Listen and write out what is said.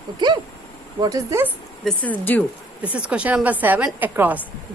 Okay, what is this? This is dew. This is question number 7, across.